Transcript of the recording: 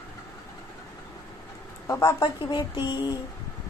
ओ पापा की बेटी।